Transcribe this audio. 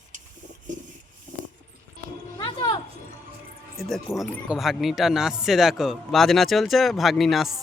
ভাগ্নিটা নাচছে দেখো, বাজনা চলছে, ভাগ্নি নাচছে।